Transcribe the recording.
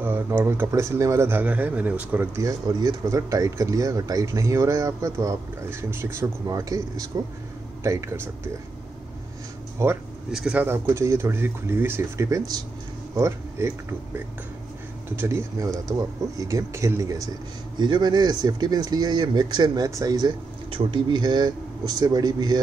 Normal कपड़े सिलने वाला धागा है, मैंने उसको रख दिया है और ये थोड़ा सा टाइट कर लिया है। अगर टाइट नहीं हो रहा है आपका तो आप ice cream sticks को घुमा के इसको टाइट कर सकते हैं। और इसके साथ आपको चाहिए थोड़ी सी खुली हुई सेफ्टी पिन्स और एक टूथपिक। तो चलिए मैं बताता हूँ आपको ये गेम खेलनी कैसे। ये जो मैंने सेफ्टी पिन्स ली है ये mix and match size है, छोटी भी है उससे बड़ी भी है।